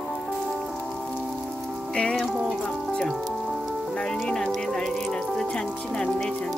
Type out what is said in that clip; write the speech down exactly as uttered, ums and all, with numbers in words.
애호박전 난리 났네, 난리 났어. 잔치 났네, 잔치.